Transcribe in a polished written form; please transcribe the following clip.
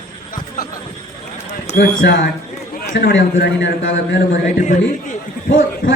Good shot. சின்னமணியாபுத்தூர் அணியினருக்காக மேலும் ஒரு வெற்றி புள்ளி. 4.